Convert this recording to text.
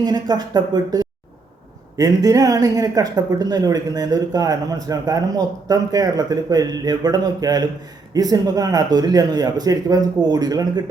ഇങ്ങനെ കഷ്ടപ്പെട്ട് എന്തിനാണ് ഇങ്ങനെ കഷ്ടപ്പെട്ട് നിലവിളിക്കുന്നതിന്റെ ഒരു കാരണം മനസ്സിലാവും. കാരണം മൊത്തം കേരളത്തിൽ ഇപ്പോൾ എവിടെ നോക്കിയാലും ഈ സിനിമ കാണാത്തവരില്ല എന്ന്. അപ്പോൾ ശരിക്കും പറഞ്ഞാൽ കോടികളാണ് കിട്ടുക.